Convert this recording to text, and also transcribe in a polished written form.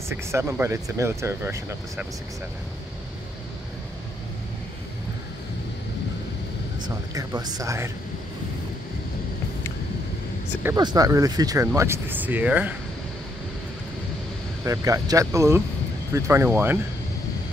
767, but it's a military version of the 767. So on the Airbus side. So Airbus not really featuring much this year. They've got JetBlue 321.